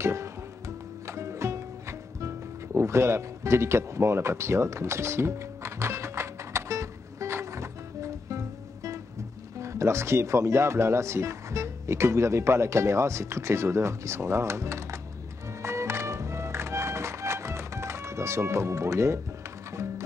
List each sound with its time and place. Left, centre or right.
0.0 s music: right
9.6 s speech: right
15.6 s music: right